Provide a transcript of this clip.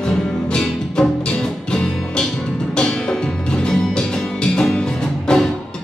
(no speech)